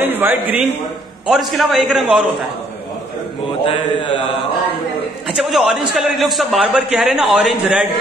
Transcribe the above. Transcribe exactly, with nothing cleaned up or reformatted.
White, green और इसके अलावा एक रंग और होता है। वो होता है। अच्छा, वो जो ऑरेंज कलर लोग सब बार बार कह रहे हैं ना, ऑरेंज रेड।